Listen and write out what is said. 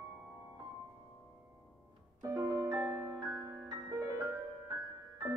(no speech)